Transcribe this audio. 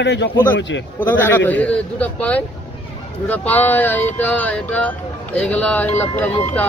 জখম হয়েছে? কোথাও আঘাত হয়েছে? দুটো পায়ে, এটা এটা এগুলা এগুলা পুরো মুখটা।